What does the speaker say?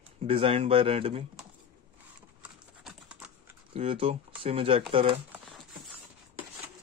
Designed by Redmi. तो ये तो सिम इजेक्टर है।